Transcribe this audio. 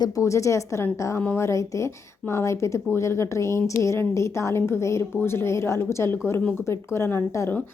పూజ చేస్తారంట అమ్మవారు అయితే. మా వైపు అయితే పూజలు గట్రా ఏం చేయరండి, తాలింపు వేయరు, పూజలు వేయరు, అలుగు చల్లుకోరు, ముగ్గు పెట్టుకోరు అని అంటారు.